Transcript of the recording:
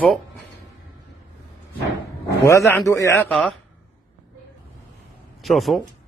وهذا عنده إعاقة، شوفوا.